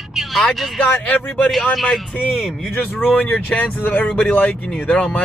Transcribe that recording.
I just got everybody on my team. You just ruined your chances of everybody liking you. They're on my